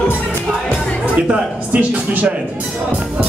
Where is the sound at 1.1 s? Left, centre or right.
Right.